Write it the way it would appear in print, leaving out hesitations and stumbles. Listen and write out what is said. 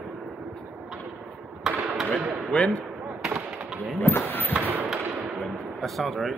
Wind. Wind. Wind? Wind. That sounds right.